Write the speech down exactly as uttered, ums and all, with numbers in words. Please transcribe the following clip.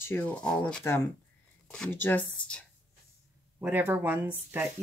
To all of them. You just, whatever ones that